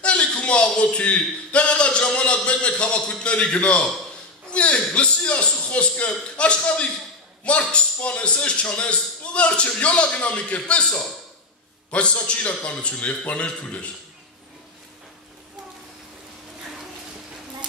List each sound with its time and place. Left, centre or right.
0.0 s a man's voice: left